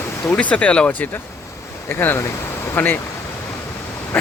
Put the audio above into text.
তো উড়িষ্যাতে অ্যালাউ আছে এটা, এখানে অ্যালাউ নেই। ওখানে।